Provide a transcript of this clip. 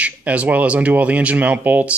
as well as undo all the engine mount bolts.